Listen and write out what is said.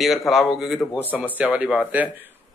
अगर खराब हो गई तो बहुत समस्या वाली बात है।